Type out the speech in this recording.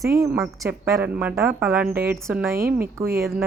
మాకు చెప్పారనమాట, పలానా డేట్స్ ఉన్నాయి, మీకు ఏది.